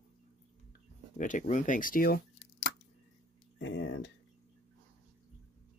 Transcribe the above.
I'm going to take Runefang Steel and